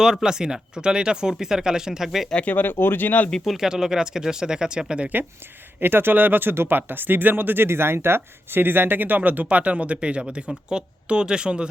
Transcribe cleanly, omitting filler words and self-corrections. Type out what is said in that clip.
Lower plus inner, totally এটা 4 পিসের collection থাকবে। একেবারে অরিজিনাল বিপুল ক্যাটালগের আজকে ড্রেসটা দেখাচ্ছি আপনাদেরকে। এটা চলে যাবে হচ্ছে দোপাট্টা, স্লিভসের মধ্যে যে ডিজাইনটা, সেই ডিজাইনটা কিন্তু আমরা দোপাট্টার মধ্যে পেয়ে যাবো। দেখুন কত যে সুন্দর।